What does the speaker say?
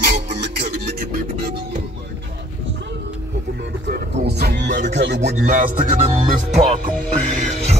Up in the Cali, make your baby daddy look like Puffin' on the fatty, blow something out of Cali with nines thicker than Miss Parker, bitch.